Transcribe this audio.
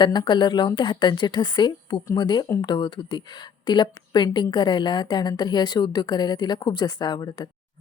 त्यांना कलर लावून ते हातांचे ठसे बुकमध्ये उमटवत होती. तिला पेंटिंग करायला, त्यानंतर हे असे उद्योग करायला तिला खूप जास्त आवडतात.